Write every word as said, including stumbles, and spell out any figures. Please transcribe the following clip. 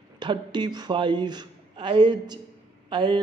Thirty five H N.